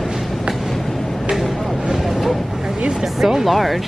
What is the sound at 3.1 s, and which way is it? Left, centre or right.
Speech, centre.